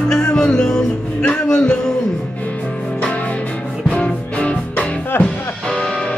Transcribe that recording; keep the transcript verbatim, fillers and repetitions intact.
Avalon, Avalon.